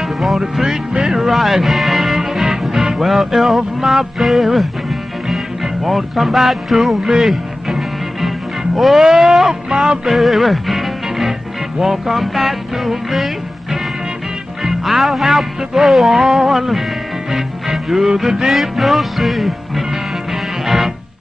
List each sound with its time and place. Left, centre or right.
0.0 s music: centre
0.4 s music: centre
1.3 s music: centre
6.9 s speech: centre
8.7 s music: centre
10.1 s music: centre